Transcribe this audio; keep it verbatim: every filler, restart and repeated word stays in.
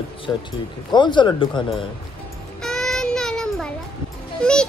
अच्छा ठीक है, कौन सा लड्डू खाना है? नरम वाला।